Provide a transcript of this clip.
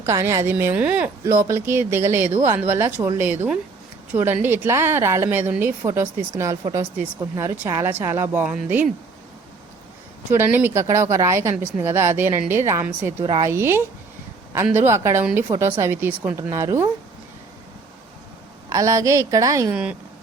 కానీ అది మేము లోపలికి దిగలేదు, అందువల్ల చూడలేదు. చూడండి, ఇట్లా రాళ్ళ మీద ఉండి ఫొటోస్ తీసుకునే వాళ్ళు ఫొటోస్ తీసుకుంటున్నారు. చాలా చాలా బాగుంది. చూడండి, మీకు అక్కడ ఒక రాయి కనిపిస్తుంది కదా, అదేనండి రామసేతు రాయి. అందరూ అక్కడ ఉండి ఫొటోస్ అవి తీసుకుంటున్నారు. అలాగే ఇక్కడ.